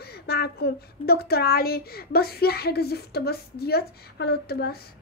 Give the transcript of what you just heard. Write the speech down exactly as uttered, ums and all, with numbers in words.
معكم دكتور علي. بس في حاجة زفت بس ديت هنط بس.